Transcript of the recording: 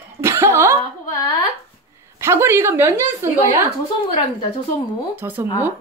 어? 호박. 바구니 이거 몇 년 쓴 거야? 조선무랍니다. 조선무. 조선무?